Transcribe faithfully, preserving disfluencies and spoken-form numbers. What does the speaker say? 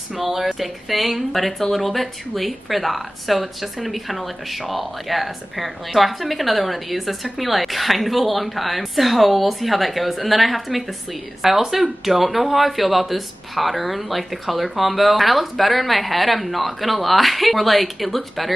Smaller stick thing, but it's a little bit too late for that. So it's just gonna be kind of like a shawl, I guess, apparently. So I have to make another one of these. This took me like kind of a long time. So we'll see how that goes. And then I have to make the sleeves. I also don't know how I feel about this pattern, like the color combo. Kind of looks better in my head, I'm not gonna lie. Or like it looked better.